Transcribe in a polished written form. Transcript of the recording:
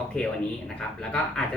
ค็อกเทลอันนี้นะครับ แล้วก็อาจจะ